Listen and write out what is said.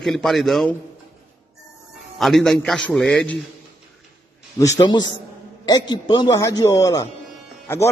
Aquele paredão ali da Encaixe LED. Nós estamos equipando a radiola. Agora.